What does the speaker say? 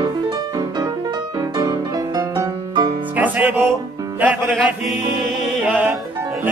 Que c'est beau, la photographie.